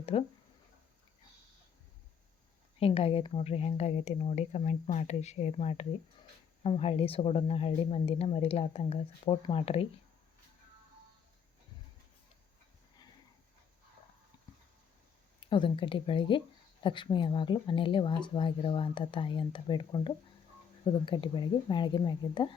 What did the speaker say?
ಹಿಂಗಾಗೈತೆ ನೋಡಿರಿ, ಹೆಂಗಾಗೈತಿ ನೋಡಿ ಕಮೆಂಟ್ ಮಾಡಿರಿ, ಶೇರ್ ಮಾಡಿರಿ. ನಮ್ಮ ಹಳ್ಳಿ ಸೊಗಡನ್ನು, ಹಳ್ಳಿ ಮಂದಿನ ಮರಿಲಾರ್ದಂಗೆ ಸಪೋರ್ಟ್ ಮಾಡಿರಿ. ಊದಿನ ಕಡ್ಡಿ ಬೆಳಗಿ ಲಕ್ಷ್ಮಿ ಯಾವಾಗಲೂ ಮನೆಯಲ್ಲೇ ವಾಸವಾಗಿರುವ ಅಂತ ತಾಯಿ ಅಂತ ಬೇಡಿಕೊಂಡು ಊದಿನ ಕಡ್ಡಿ ಬೆಳಗಿ ಮ್ಯಾಳ್ಗೆ ಮ್ಯಾಗಿದ್ದ.